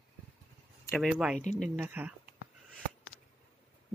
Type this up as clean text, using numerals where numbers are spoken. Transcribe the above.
จะไวๆนิดนึงนะคะ